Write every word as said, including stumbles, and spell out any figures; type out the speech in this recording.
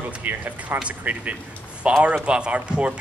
Here have consecrated it far above our poor.